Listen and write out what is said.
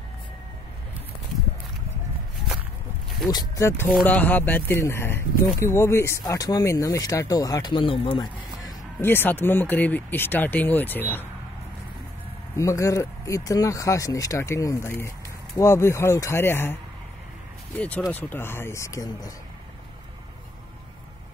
उससे थोड़ा हा बेहतरीन है, क्योंकि वो भी 8वां महीना में स्टार्ट हो, 8वां 9वां में, ये 7वां में करीब स्टार्टिंग हो जाएगा, मगर इतना खास नहीं स्टार्टिंग होता ये। वो अभी फल उठा रहा है, ये छोटा छोटा है इसके अंदर।